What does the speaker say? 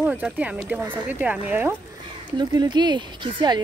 जति हामी देखाउन सक्यो त्यो हामी हो लुकी लुकी खिचिहाल्यो।